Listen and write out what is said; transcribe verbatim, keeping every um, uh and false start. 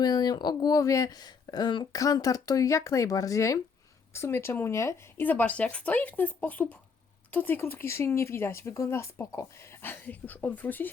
Na nią o głowie, kantar to jak najbardziej. W sumie czemu nie? I zobaczcie, jak stoi w ten sposób, to tej krótkiej szyi nie widać, wygląda spoko. Ale jak już odwróci.